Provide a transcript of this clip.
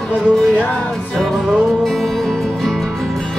Aleluya, Salvador.